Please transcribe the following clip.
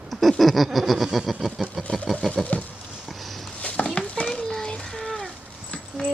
ยิ้มแป้นเลยค่ะ